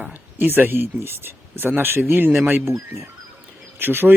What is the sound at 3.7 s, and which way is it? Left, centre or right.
Speech, right.